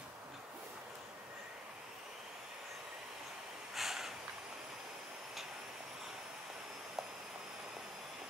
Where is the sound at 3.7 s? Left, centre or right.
Centre.